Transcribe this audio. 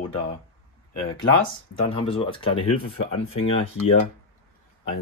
Oder Glas. Dann haben wir so als kleine Hilfe für Anfänger hier ein